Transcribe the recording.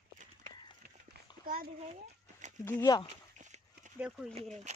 क्या दिखाइए? घिया। देखो ये रही।